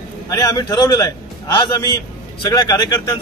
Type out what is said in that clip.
आणि आम्ही ठरवलेलं आहे, आज आम्ही सगळ्या कार्यकर्त्यांचा.